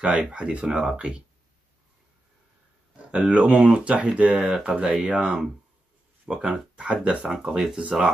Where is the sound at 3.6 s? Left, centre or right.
Right.